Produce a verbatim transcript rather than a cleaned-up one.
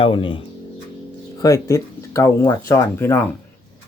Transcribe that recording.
นี่ เคยติดเก้างวดซ้อนพี่น้อง